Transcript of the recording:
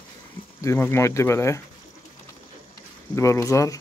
دي مجموعة دبل اهي، دبل وزار.